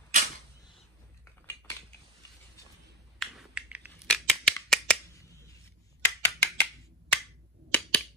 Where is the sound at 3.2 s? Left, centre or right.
Centre.